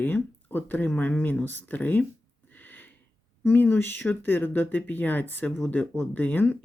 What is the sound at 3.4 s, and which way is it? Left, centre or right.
Speech, left.